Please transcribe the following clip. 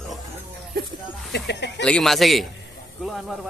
Lagi Mas iki. Kula Anwar.